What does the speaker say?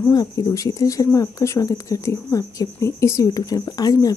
हूँ आपकी दोस्त शीतल शर्मा, आपका स्वागत करती हूँ आपके अपने इस यूट्यूब चैनल पर। आज मैं।